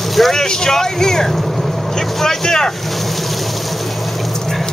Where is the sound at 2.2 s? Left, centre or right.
Centre.